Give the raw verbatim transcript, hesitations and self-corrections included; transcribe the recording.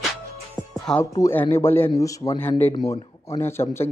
How to enable and use one-handed mode on a Samsung.